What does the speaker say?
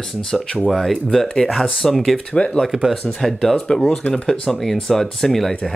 In such a way that it has some give to it, like a person's head does, but we're also going to put something inside to simulate a head.